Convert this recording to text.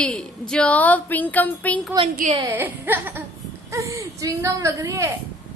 जो पिंकम पिंक बन के है, च्युइंगम लग रही है।